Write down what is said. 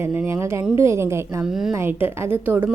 ഞങ്ങൾ രണ്ടുപേരും കൈ നന്നായിട്ട് അത് തൊടുമ്പോൾ.